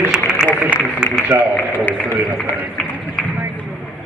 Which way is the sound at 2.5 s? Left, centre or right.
Left.